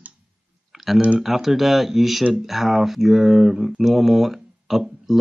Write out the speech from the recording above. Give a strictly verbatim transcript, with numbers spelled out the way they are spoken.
And then after that, you should have your normal upload.